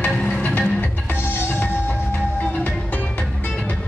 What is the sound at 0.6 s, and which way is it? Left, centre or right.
Music, left.